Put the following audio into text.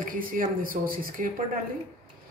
हल्की सी हमने सॉस इसके ऊपर डाली।